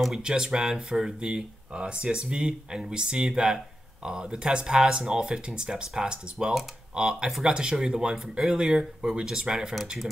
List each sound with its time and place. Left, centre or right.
0.2 s speech: centre